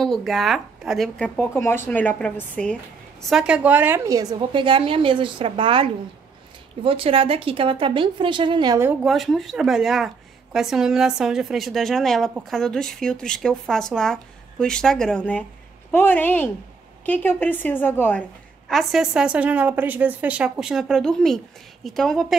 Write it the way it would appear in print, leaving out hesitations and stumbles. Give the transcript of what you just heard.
Lugar, tá? Daqui a pouco eu mostro melhor pra você. Só que agora é a mesa. Eu vou pegar a minha mesa de trabalho e vou tirar daqui, que ela tá bem em frente à janela. Eu gosto muito de trabalhar com essa iluminação de frente da janela, por causa dos filtros que eu faço lá pro Instagram, né? Porém, o que que eu preciso agora? Acessar essa janela para às vezes fechar a cortina para dormir. Então, eu vou pegar